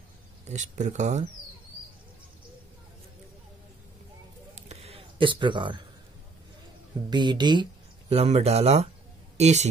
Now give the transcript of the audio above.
इस प्रकार, इस प्रकार BD लंब डाला AC।